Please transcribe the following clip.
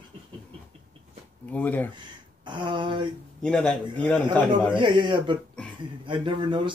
Over there. You know that. You know what I'm talking about, right? Yeah, but I never noticed.